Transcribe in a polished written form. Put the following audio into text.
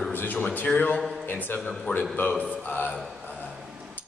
Residual material, and 7 reported both.